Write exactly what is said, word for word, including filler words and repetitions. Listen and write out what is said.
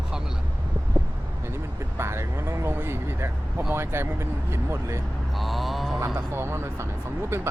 คลองกันเหรอ อันนี้มันเป็นป่าเลยมันต้องลงไปอีกพี่แต่พอมองไกลๆมันเป็นเห็นหมดเลย อ๋อ ของลำตะคองมันไปฝั่งไหนฝั่งนู้นเป็น